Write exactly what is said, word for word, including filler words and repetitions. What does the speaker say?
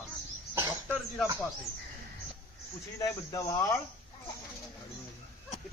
Doctor giraffe પાસે. પૂછડીના બધા વાળ.